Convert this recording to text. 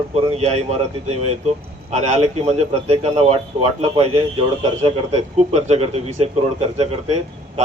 करून या इमारतीत येतो आणि आले की म्हणजे प्रत्येकांना वाटलं पाहिजे, जेवढं खर्च करतायत, खूप खर्च करते, 20 एक करोड खर्च करते.